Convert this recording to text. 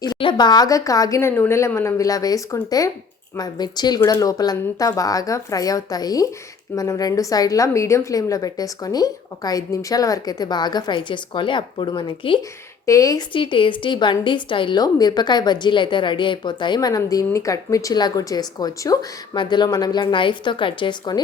ఇలా బాగా కాగిన నూనెలో మనం ఇలా వేసుకుంటే మిర్చీలు కూడా లోపలంతా బాగా ఫ్రై అవుతాయి. మనం రెండు సైడ్లా మీడియం ఫ్లేమ్లో పెట్టేసుకొని ఒక 5 నిమిషాల వరకు అయితే బాగా ఫ్రై చేసుకోవాలి. అప్పుడు మనకి టేస్టీ టేస్టీ బండి స్టైల్లో మిరపకాయ బజ్జీలు అయితే రెడీ అయిపోతాయి. మనం దీన్ని కట్ మిర్చిలా కూడా చేసుకోవచ్చు. మధ్యలో మనం ఇలా నైఫ్తో కట్ చేసుకొని.